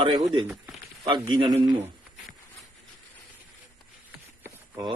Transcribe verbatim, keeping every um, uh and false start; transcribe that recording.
Pareho din. Pag ginanon mo. Oh.